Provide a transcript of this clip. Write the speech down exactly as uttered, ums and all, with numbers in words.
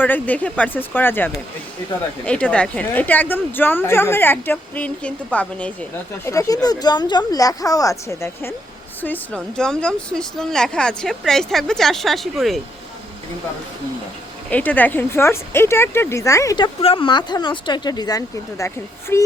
Product দেখে purchase করা যাবে। এটা দেখেন, এটা দেখেন, এটা একদম জমজমের একটা প্রিন্ট কিন্তু পাবেন। এই যে এটা কিন্তু জমজম লেখাও আছে দেখেন, সুইস লোন, জমজম সুইস লোন লেখা আছে। প্রাইস থাকবে চারশো আশি করে। কিন্তু আরো সুন্দর। এটা দেখেন ভিউয়ার্স, এটা একটা ডিজাইন, এটা পুরো মাথা নষ্ট একটা ডিজাইন কিন্তু দেখেন, ফ্রি।